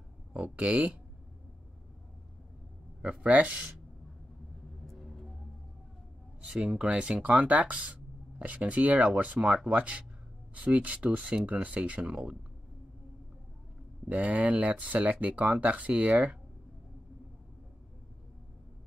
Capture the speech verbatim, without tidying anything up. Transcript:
Okay. Refresh. Synchronizing contacts. As you can see here, our smartwatch switch to synchronization mode. Then let's select the contacts here.